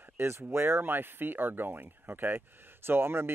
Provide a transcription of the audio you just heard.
is where my feet are going, okay? So I'm gonna be